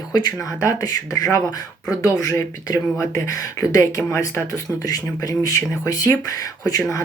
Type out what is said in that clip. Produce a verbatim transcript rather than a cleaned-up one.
Хочу нагадати, що держава продовжує підтримувати людей, які мають статус внутрішньо переміщених осіб. Хочу нагадати,